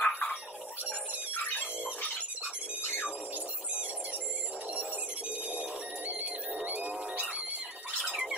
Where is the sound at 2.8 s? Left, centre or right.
Left.